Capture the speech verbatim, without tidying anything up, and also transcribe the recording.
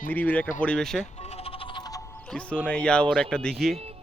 নিরিবিলি একটা পরিবেশে। পিছনে ইয়া বড় একটা দিঘি।